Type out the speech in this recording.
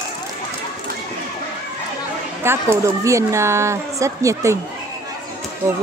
Các cổ động viên rất nhiệt tình.